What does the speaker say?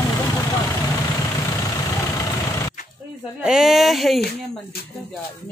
E hei.